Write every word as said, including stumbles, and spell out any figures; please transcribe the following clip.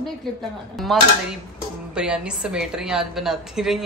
Clip लगाना। अम्मा तो मेरी बिरयानी समेट रही हैं, आज बनाती रही।